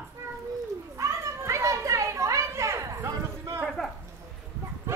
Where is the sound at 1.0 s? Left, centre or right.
Right.